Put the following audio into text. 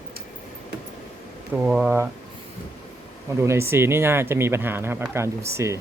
ตัว โมดูล IC นี่น่าจะมีปัญหานะครับ อาการ UC